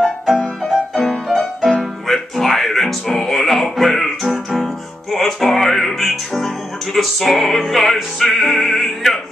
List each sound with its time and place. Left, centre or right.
0.0 s music: centre